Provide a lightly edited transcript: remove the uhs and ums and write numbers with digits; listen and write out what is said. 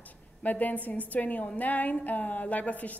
But then since 2009, larvafish